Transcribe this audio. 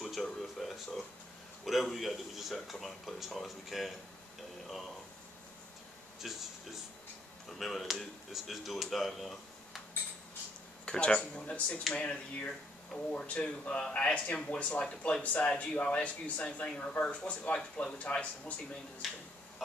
Switch up real fast. So whatever we got to do, we just got to come out and play as hard as we can, and just remember that it's do or die now. Coach Tyson won that Sixth Man of the Year award too. I asked him what it's like to play beside you. I'll ask you the same thing in reverse. What's it like to play with Tyson? What's he mean to this team?